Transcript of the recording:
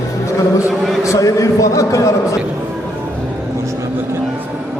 Başkanımız Sayın İrfan Akkaya aramıza. Konuşma yaparken.